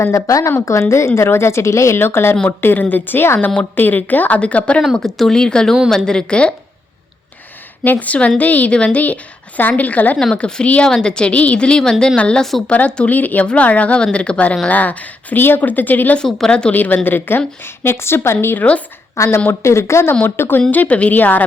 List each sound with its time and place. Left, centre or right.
0.0 s a woman's voice: left
2.0 s a woman's voice: left
4.9 s a woman's voice: centre
7.9 s a woman's voice: left
12.4 s speech: centre
12.6 s speech: left
16.1 s a woman's voice: centre
16.7 s a woman's voice: left
19.1 s a woman's voice: left
20.2 s a woman's voice: left
20.6 s speech: left